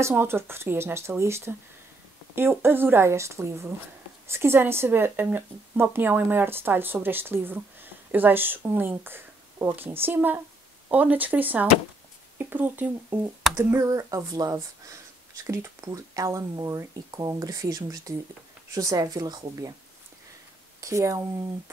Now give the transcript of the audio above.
Mais um autor português nesta lista. Eu adorei este livro. Se quiserem saber uma opinião em maior detalhe sobre este livro, eu deixo um link ou aqui em cima ou na descrição. E por último, o The Mirror of Love, escrito por Alan Moore e com grafismos de José Villarrubia, que é um